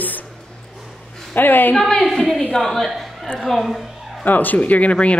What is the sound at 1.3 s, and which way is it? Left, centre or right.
Speech, left.